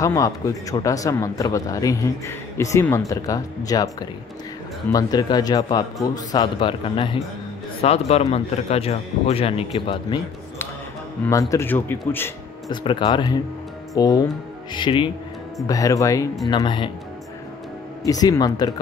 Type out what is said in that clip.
हम आपको एक छोटा सा मंत्र बता रहे हैं, इसी मंत्र का जाप करें। मंत्र का जाप आपको 7 बार करना है। 7 बार मंत्र का जाप हो जाने के बाद में मंत्र जो कि कुछ इस प्रकार है, ओम श्री भैरवाय नमः। इसी मंत्र का।